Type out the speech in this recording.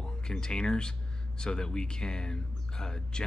containers so that we can